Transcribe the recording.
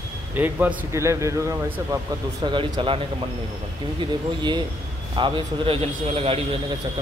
एक बार city life ले लोगे भाई साहब, आपका दूसरा गाड़ी चलाने का मन नहीं होगा, क्योंकि देखो ये आप ये सोच रहे हो एजेंसी वाला गाड़ी भेजने का चक्कर।